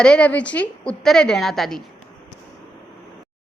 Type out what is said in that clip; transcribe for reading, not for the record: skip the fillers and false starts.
अरेरावीची उत्तरे देण्यात आली.